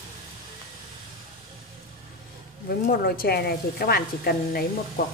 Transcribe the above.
Với một nồi chè này thì các bạn chỉ cần lấy một quả.